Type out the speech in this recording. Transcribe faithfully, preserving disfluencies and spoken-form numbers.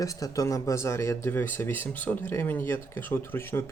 То на базарі я дивився, вісімсот гривень, є таке, що от вручну.